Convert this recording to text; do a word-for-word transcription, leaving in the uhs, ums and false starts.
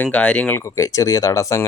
കാര്യങ്ങൾക്കൊക്കെ ചെറിയ തടസ്സങ്ങൾ.